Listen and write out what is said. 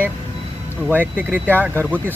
वैयक्तिकरित्या घरगुती.